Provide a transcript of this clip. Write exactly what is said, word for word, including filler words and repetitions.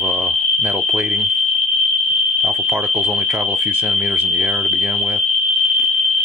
uh, metal plating. Alpha particles only travel a few centimeters in the air to begin with.